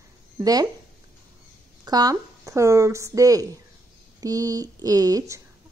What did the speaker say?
Then come Thursday. Thursday.